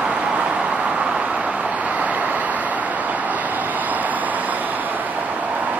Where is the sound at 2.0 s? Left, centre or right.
Right.